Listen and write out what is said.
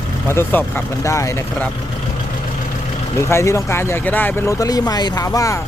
มาทดสอบขับกันได้นะครับ หรือใครที่ต้องการอยากจะได้เป็นโรตารี่ใหม่ถามว่า